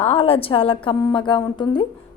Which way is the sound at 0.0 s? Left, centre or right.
Left.